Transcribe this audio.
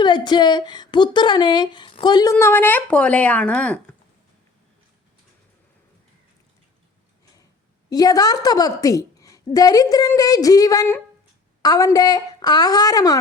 വെച്ച് പുത്രനെ കൊല്ലുന്നവനെ പോലെയാണ്. യഥാർത്ഥ ഭക്തി. ദരിദ്രന്റെ ജീവൻ അവന്റെ ആഹാരമാണ്.